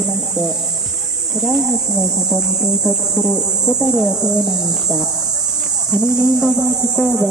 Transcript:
まして、古代橋の里に生息するホタルをテーマにした紙粘土細工工房。